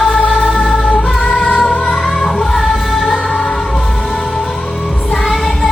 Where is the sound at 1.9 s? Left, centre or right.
Centre.